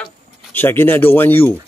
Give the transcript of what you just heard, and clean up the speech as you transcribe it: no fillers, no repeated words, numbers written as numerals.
Sakina don't want you.